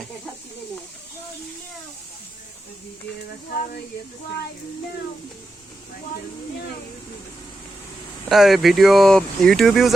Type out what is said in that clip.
Video ইউটিউবেও।